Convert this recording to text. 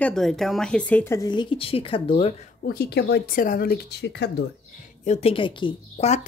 Então, é uma receita de liquidificador. O que que eu vou adicionar no liquidificador? Eu tenho aqui 4